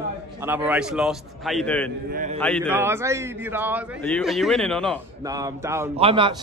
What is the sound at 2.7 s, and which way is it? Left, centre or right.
A man's voice, centre.